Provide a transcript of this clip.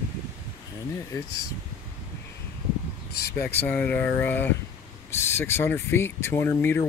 And its specs on it are 600 feet, 200 meter